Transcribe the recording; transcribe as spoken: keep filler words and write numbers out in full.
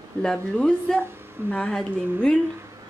La blouse مع هاد les mules.